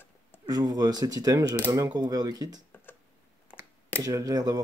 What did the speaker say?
J'ouvre cet item, j'ai jamais encore ouvert de kit. J'ai l'air d'avoir